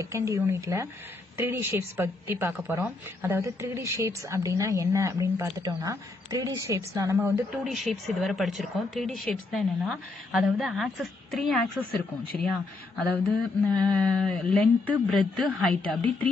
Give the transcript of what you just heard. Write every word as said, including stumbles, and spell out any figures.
Second யூனிட்ல three D shapes பற்றி பார்க்க போகிறோம். அதாவது three D shapes அப்படின்னா என்ன அப்படின்னு பார்த்துட்டோம்னா, three D shapes தான் நம்ம வந்து two D shapes இதுவரை படிச்சிருக்கோம். Three D shapes தான் என்னன்னா, அதாவது access, three access இருக்கும், சரியா? அதாவது length, breadth, height அப்படி த்ரீ.